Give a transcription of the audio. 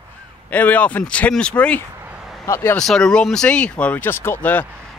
Here we are from Timsbury, up the other side of Romsey, where we've just got the